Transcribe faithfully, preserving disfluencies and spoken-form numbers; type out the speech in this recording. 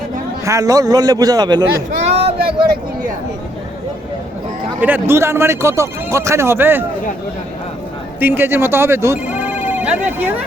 হ্যাঁ, লড়লে বোঝা যাবে, লড়লে। এটা দুধ আনুমানিক কত কতখানি হবে? তিন কেজির মতো হবে দুধ।